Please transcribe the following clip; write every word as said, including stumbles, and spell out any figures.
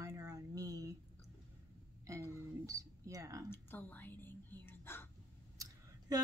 On me, and yeah. The lighting here. Yeah.